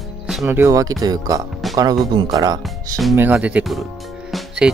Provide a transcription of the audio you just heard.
その両脇というか他の部分から新芽が出てくる。成